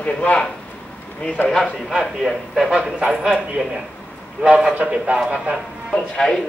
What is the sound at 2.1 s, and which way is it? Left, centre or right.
A man's voice, centre.